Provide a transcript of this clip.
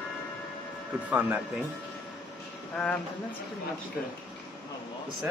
Good fun, that thing. And that's pretty much the setup.